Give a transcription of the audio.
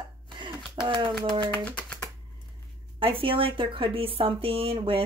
Oh, Lord. I feel like there could be something with